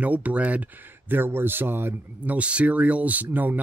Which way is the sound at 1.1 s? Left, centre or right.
Right.